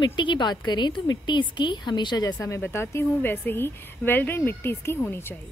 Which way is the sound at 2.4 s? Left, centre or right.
Left.